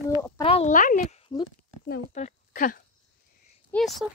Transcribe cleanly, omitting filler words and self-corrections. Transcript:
Pra lá, né? Não, pra cá. Isso.